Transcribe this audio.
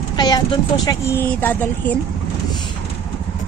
Kaya doon ko siya idadalhin.